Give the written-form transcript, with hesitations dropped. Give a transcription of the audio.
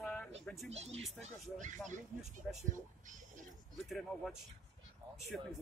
Będziemy dumni z tego, że nam również uda się wytrenować świetnych.